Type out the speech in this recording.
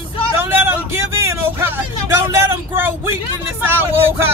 Don't let them give in, oh God. Don't let them grow weak in this hour, oh God.